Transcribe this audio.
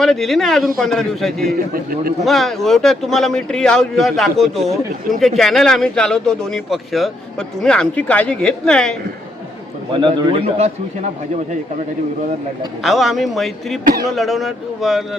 मला दिली नाही अजून 15 दिवसाची. मग उलट तुम्हाला मी ट्री हाऊस बिहाऊस दाखवतो, तुमचे चॅनल आम्ही चालवतो दोन्ही पक्ष, पण तुम्ही आमची काळजी घेत नाही. निवडणुका शिवसेना भाजप अशा एकामेकाच्या विरोधात लढल्या. अहो, आम्ही मैत्रीपूर्ण लढवणार.